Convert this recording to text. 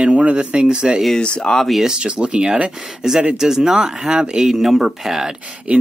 And one of the things that is obvious just looking at it is that it does not have a number pad.